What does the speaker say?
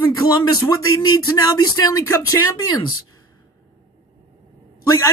Columbus what they need to now be Stanley Cup champions. Like, I